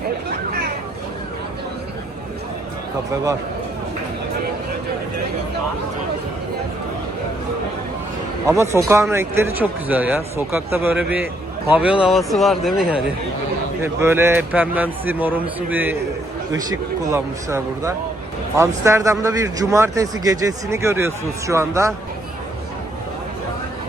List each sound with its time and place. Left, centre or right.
8.4 s a man's voice: centre